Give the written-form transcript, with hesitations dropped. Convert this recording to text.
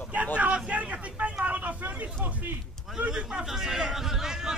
Ketten, ha kergetik, menj már oda föl, mit fogsz így? Küldjük már föl!